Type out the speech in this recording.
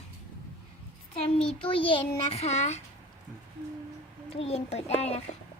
จะมีตู้เย็นนะคะ ตู้เย็นเปิดได้นะคะ